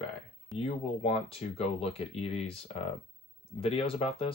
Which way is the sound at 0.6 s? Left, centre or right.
Left.